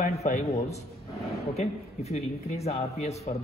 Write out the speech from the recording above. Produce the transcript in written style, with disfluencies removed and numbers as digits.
5 volts. Okay, if you increase the RPS further.